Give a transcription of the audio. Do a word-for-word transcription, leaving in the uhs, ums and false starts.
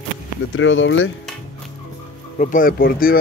Letrero doble. Ropa deportiva.